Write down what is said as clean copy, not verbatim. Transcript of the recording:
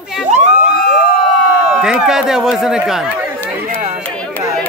Thank God that wasn't a gun. Yeah, thank God.